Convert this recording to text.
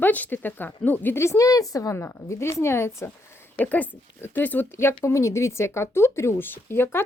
Бачите, така. Ну, відрізняється вона, відрізняється. Якась, тобто, от як по мені, дивіться, яка тут рюш і яка.